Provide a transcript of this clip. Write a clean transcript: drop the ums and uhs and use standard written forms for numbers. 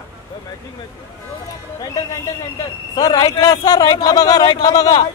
Centre, centre, centre. Sir, राईटला, sir, राईटला बघा, राईटला बघा.